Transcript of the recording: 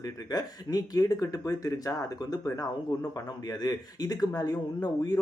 சொல்லிட்டு இருக்க. நீ கேடு கெட்டு போய் திரிஞ்சா அதுக்கு வந்து பார்த்தீங்கன்னா அவங்க ஒண்ணும் பண்ண முடியாது. இதுக்கு மேலேயும் உன்னை உயிரோட.